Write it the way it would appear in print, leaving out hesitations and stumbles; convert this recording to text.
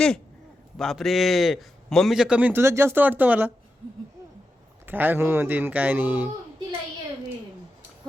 बापरे, मम्मीच्या कमी तुझाच जास्त वाटतं मला. काय हो म्हणते न काय नाही. तिला.